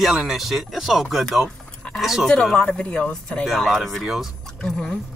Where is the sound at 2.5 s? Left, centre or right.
Centre.